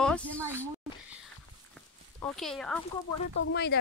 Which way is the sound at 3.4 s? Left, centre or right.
Left.